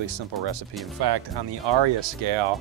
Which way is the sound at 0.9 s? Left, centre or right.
Right.